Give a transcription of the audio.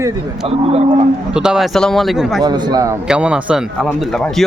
তোতা ভাই, আসসালামু আলাইকুম। ওয়ালাইকুম আসসালাম। কেমন আছেন? আলহামদুলিল্লাহ ভাই। কি?